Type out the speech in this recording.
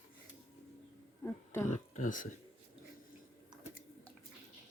একটা। একটা আছে।